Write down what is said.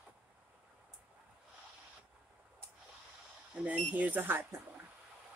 And then here's a high power.